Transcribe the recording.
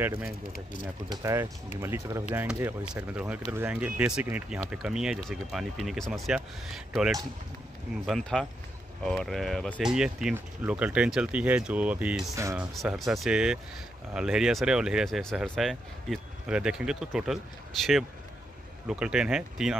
Side में जैसा कि मैं आपको बताया, निर्मली की तरफ जाएंगे और इस साइड में दरभंगा की तरफ जाएंगे। बेसिक नीड की यहाँ पे कमी है, जैसे कि पानी पीने की समस्या, टॉयलेट बंद था और बस यही है। 3 लोकल ट्रेन चलती है जो अभी सहरसा से लहेरियासराय और लहेरिया से सहरसा है। ये अगर देखेंगे तो total 6 local train है, 3।